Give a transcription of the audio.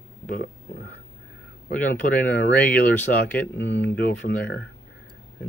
But we're going to put in a regular socket and go from there. And